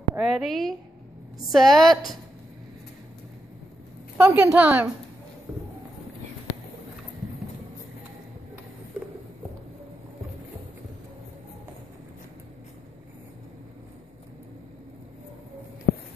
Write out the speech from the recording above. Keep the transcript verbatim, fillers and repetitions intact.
Ready, set, pumpkin time.